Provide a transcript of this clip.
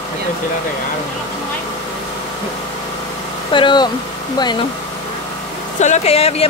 Es que sí la regaron. Pero bueno, solo que ya había.